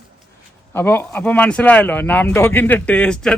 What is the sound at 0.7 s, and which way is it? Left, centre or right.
Speech, centre.